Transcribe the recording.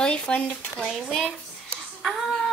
Really fun to play with.